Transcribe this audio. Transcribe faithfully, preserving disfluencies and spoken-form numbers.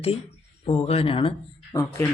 പോകാനാണ് നോക്കേണ്ടത്.